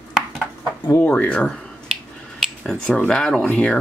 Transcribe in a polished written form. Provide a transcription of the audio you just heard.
Warrior and throw that on here.